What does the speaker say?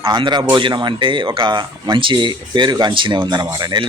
ఆంధ్ర భోజనం అంటే ఒక మంచి పేరుగాంచినే ఉందన్నమాట.